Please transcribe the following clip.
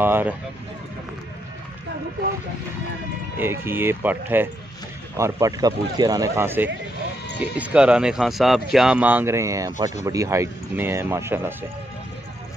और एक ये पट है और पट का पूछते हैं राने खान से कि इसका राने खान साहब क्या मांग रहे हैं। पट बड़ी हाइट में है माशाल्लाह से।